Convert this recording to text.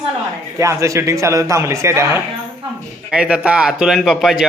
ते आमचं शूटिंग चालू होतं, थांबलीस काय त्यामुळे? काय आता अतुल आणि पप्पा.